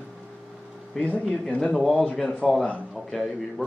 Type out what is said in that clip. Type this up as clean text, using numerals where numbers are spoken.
But you think and then the walls are gonna fall down. Okay, we're